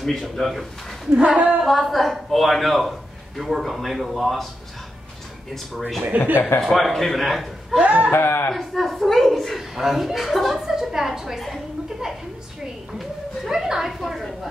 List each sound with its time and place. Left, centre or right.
0.4 s a man's voice: centre
1.2 s a sound: right
1.6 s a man's voice: centre
5.5 s a man's voice: centre
6.0 s speech: right
6.6 s a man's voice: centre
7.8 s speech: right
8.1 s speech: left
8.5 s a man's voice: centre
9.8 s a man's voice: centre
10.6 s a woman's voice: centre
13.5 s a woman's voice: centre
13.8 s a man's voice: centre